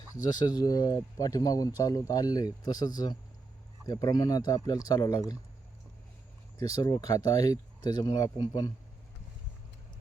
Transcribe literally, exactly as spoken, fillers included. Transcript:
जसं ज- पाठीमागून चालवत आले तसंच त्या प्रमाणात आपल्याला चालावं लागेल. ते सर्व खात आहेत, त्याच्यामुळं आपण पण.